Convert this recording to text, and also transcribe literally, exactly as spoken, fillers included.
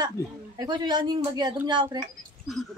ꯑꯩꯈꯣꯏꯁꯨ ꯌꯥꯎꯅꯤꯡꯕꯒꯤ ꯑꯗꯨꯝ ꯌꯥꯎꯈ꯭ꯔꯦ।